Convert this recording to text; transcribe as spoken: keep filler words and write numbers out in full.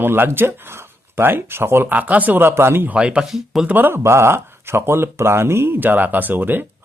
লাগছে। তাই সকল আকাশে ওড়া প্রাণী হয় পাখি বলতে পারো, বা সকল প্রাণী যারা আকাশে ওড়ে।